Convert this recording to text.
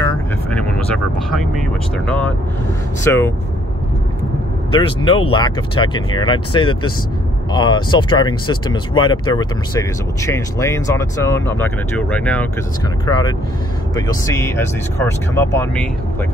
If anyone was ever behind me, which they're not. So there's no lack of tech in here. And I'd say that this self-driving system is right up there with the Mercedes. It will change lanes on its own. I'm not going to do it right now because it's kind of crowded, but you'll see as these cars come up on me, like